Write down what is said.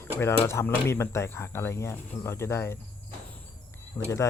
เวลาเราทำแล้วมีดมันแตกหักอะไรเงี้ยเราจะได้